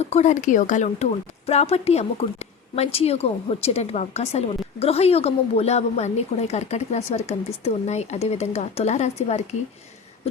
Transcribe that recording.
కొనుక్కోవడానికి యోగాలు ఉంటూ ఉంటాయి. ప్రాపర్టీ అమ్ముకుంటే మంచి యోగం వచ్చేటటువంటి అవకాశాలు ఉన్నాయి. గృహయోగము, భూలాభము అన్నీ కూడా ఈ కర్కాటక రాశి వారికి కనిపిస్తూ ఉన్నాయి. అదేవిధంగా తులారాశి వారికి